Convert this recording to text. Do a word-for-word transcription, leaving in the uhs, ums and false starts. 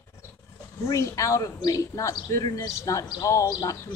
Bring out of me not bitterness, not gall, not